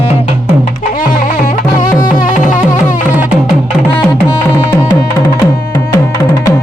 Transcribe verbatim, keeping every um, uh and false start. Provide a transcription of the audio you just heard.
(no speech)